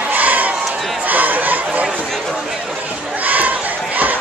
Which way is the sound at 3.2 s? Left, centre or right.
Right.